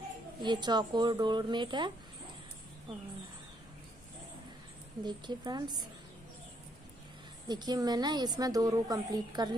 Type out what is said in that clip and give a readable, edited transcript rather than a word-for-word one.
ये चौकोर डोरमेट है। और देखिए फ्रेंड्स, देखिए मैंने इसमें 2 रो कंप्लीट कर।